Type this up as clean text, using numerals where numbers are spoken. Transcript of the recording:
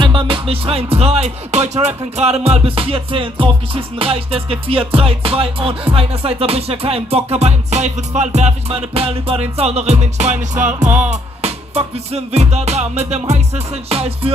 Einmal mit mich rein, 3. Deutscher Rap kann gerade mal bis 14. Draufgeschissen reicht, es geht 4, 3, 2 und einerseits hab ich ja keinen Bock, aber im Zweifelsfall werf ich meine Perlen über den Zaun noch in den Schweinestall. Oh. Fuck, wir sind wieder da mit dem heißesten Scheiß für